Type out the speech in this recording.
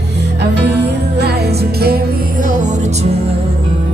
I realize you carry all the truth.